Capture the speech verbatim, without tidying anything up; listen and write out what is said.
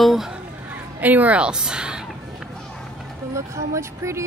Anywhere else. But look how much prettier.